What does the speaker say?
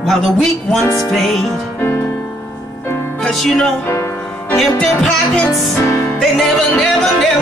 While the weak ones fade. 'Cause you know, empty pockets, they never, never, never.